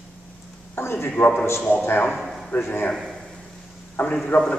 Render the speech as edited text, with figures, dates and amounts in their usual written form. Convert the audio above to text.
How many of you grew up in a small town? Raise your hand. How many of you grew up in a